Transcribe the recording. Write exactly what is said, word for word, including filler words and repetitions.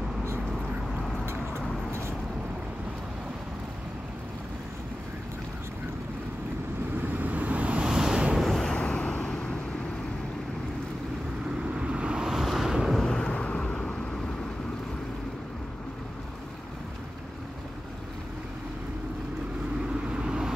(no speech)